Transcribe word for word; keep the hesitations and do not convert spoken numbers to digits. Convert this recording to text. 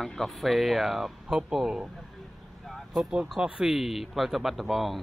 កាហ្វេ Purple Purple Coffee ផ្លូវទៅបាត់ដំបង។